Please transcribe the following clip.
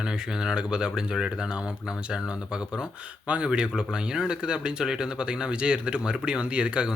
விஷயம் வந்து நடக்க போகுது அப்படின்னு சொல்லிட்டு தான் நாம இப்போ நம்ம சேனலில் வந்து பார்க்க போகிறோம். வாங்க வீடியோக்குள்ளே போகலாம். என்ன நடக்குது அப்படின்னு சொல்லிட்டு வந்து பார்த்தீங்கன்னா, விஜய் இருந்துட்டு மறுபடியும் வந்து எதுக்காக